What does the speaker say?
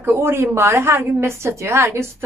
Uğrayayım bari, her gün mesaj atıyor. Her gün.